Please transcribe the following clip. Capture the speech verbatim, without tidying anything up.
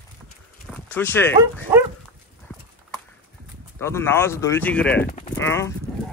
투식, 너도 나와서 놀지 그래. 응?